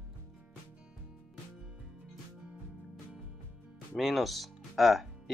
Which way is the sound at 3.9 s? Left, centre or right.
Centre.